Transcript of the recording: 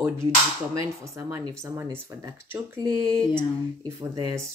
Or you'd recommend for someone if someone is for dark chocolate, if for their